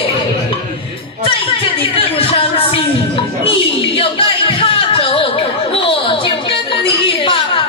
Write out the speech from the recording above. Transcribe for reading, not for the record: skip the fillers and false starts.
在这里更伤心。你要带他走，我就跟你把。